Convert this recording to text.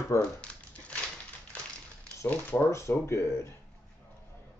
So far, so good.